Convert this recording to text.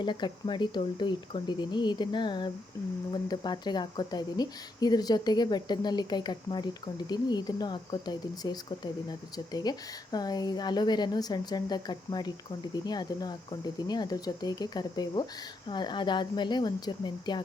ಎಲ್ಲ ಕಟ್ ಮಾಡಿ ತೊಳೆದು ಇಟ್ಕೊಂಡಿದ್ದೀನಿ. ಇದನ್ನು ಒಂದು ಪಾತ್ರೆಗೆ ಹಾಕ್ಕೋತಾ ಇದ್ದೀನಿ. ಇದ್ರ ಜೊತೆಗೆ ಬೆಟ್ಟದ ನೆಲ್ಲಿಕಾಯಿ ಕಟ್ ಮಾಡಿ ಇಟ್ಕೊಂಡಿದ್ದೀನಿ, ಇದನ್ನು ಹಾಕ್ಕೋತಾ ಇದ್ದೀನಿ, ಸೇರಿಸ್ಕೊತಾ ಇದ್ದೀನಿ. ಅದ್ರ ಜೊತೆಗೆ ಅಲೋವೆರಾನು ಸಣ್ಣ ಸಣ್ಣದಾಗಿ ಕಟ್ ಮಾಡಿ ಇಟ್ಕೊಂಡಿದ್ದೀನಿ, ಅದನ್ನು ಹಾಕ್ಕೊಂಡಿದ್ದೀನಿ. ಅದ್ರ ಜೊತೆಗೆ ಕರಿಬೇವು, ಅದಾದಮೇಲೆ ಒಂಚೂರು ಮೆಂತ್ಯ.